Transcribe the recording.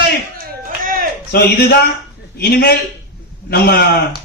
So இதுதான் இனிமேல் நம்ம.